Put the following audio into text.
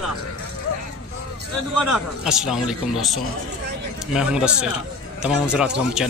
अस्सलाम वालेकुम दोस्तों, मैं हूं मुदस्सिर। तमाम हज़रात का चैनल।